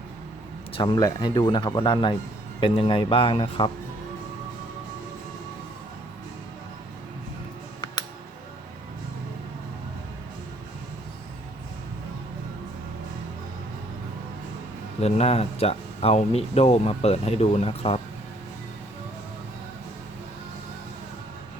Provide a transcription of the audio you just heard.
ชำแหละให้ดูนะครับว่าด้านในเป็นยังไงบ้างนะครับ เรือนหน้าจะเอามิโดมาเปิดให้ดูนะครับ